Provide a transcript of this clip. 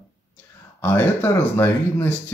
А это разновидность